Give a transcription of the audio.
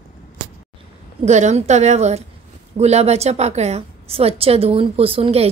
गरम तव्यावर गुलाबाच्या पाकळ्या स्वच्छ धुवून पुसून घ्यायच्या.